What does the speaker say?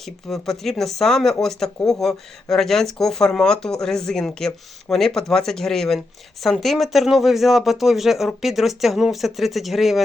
Потрібно саме ось такого радянського формату резинки. Вони по 20 гривень. Сантиметр новий взяла, бо той вже підрозтягнувся, 30 гривень.